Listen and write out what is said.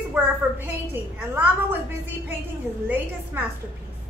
Were for painting, and Llama was busy painting his latest masterpiece.